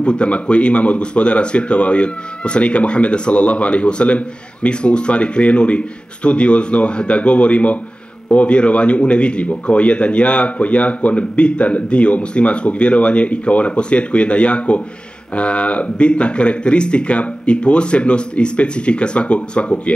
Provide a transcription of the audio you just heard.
Uputama koje imamo od gospodara svjetova i od poslanika Muhammeda sallallahu alaihi wasallam, mi smo u stvari krenuli studiozno da govorimo o vjerovanju u nevidljivo, kao jedan jako, jako bitan dio muslimanskog vjerovanja i kao na posljetku jedna jako bitna karakteristika i posebnost i specifika svakog.